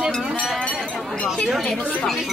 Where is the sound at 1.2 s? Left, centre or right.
Centre.